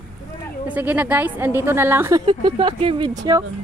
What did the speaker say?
Sige na guys, andito na lang aking video.